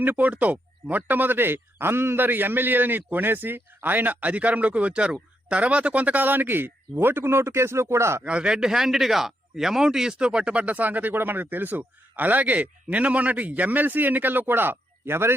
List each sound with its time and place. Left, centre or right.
0.0 s speech: right
8.2 s speech: right